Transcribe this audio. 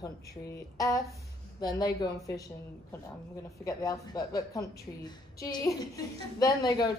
Country F, then they go and fish in, I'm going to forget the alphabet, but country G, then they go.